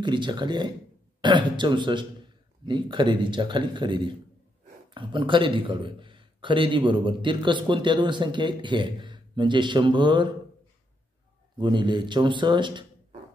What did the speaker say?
विक्रीच्या खाली आहे 64 आणि खरेदीच्या खाली खरेदी. आपण खरेदी काढूया. खरेदी बरोबर तिरकस कोणत्या दोन संख्या आहेत हे आहे, म्हणजे 100 गुणिले 64.